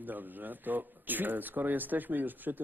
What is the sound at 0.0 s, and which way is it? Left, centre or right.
Speech, right.